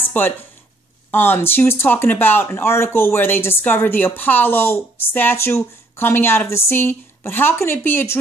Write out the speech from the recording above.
But she was talking about an article where they discovered the Apollo statue coming out of the sea. But how can it be a